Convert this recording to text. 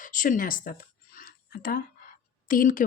शून्य असतात. आता 3.